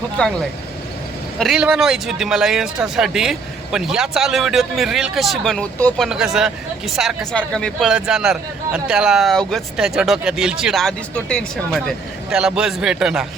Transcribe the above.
खूप चांगलं आहे. रील बनवायची होती मला इन्स्टासाठी, पण या चालू व्हिडिओत मी रील कशी बनवू? तो पण कसं की सारखं सारखं मी पळत जाणार आणि त्याला उगाच त्याच्या डोक्यात येईल चिड. आधीच तो टेन्शनमध्ये, त्याला बस भेटना.